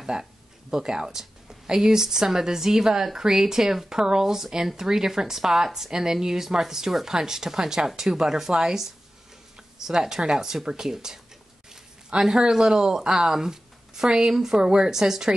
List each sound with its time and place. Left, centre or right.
0.0 s speech: centre
12.2 s speech: centre